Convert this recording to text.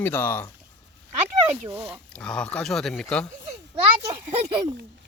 입니다. 까줘야죠. 아, 까줘야 됩니까? 까줘야 됩니다.